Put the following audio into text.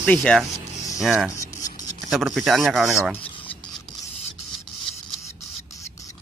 Putih ya. Ya, ada perbedaannya kawan-kawan.